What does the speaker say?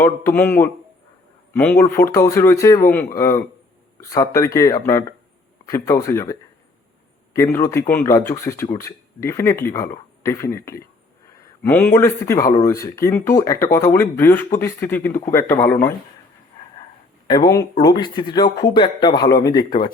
তো মঙ্গল ফোর্থ হাউসে রয়েছে এবং 7 তারিখে আপনার ফিফথ হাউসে যাবে। কেন্দ্র ত্রিকোণ রাজযোগ সৃষ্টি করছে, ডেফিনেটলি ভালো, ডেফিনেটলি মঙ্গলের স্থিতি ভালো রয়েছে। কিন্তু একটা কথা বলি, বৃহস্পতির স্থিতি কিন্তু খুব একটা ভালো নয় এবং রবির স্থিতিটাও খুব একটা ভালো আমি দেখতে পাচ্ছি।